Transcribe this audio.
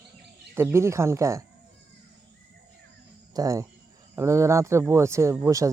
তো বিড়ি খান কে? তাই আপনার রাত্রে বসে বসে।